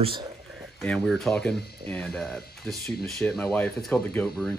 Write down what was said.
And we were talking and just shooting the shit. My wife, it's called the Goat Brewing.